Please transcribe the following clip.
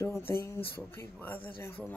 Doing things for people other than for